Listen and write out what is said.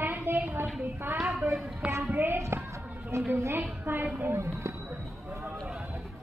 Standing of Lipa versus Cambridge in the next 5 minutes.